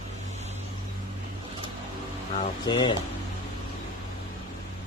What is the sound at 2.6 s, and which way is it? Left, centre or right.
Speech, centre.